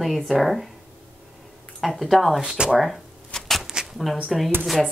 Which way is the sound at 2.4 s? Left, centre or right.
Centre.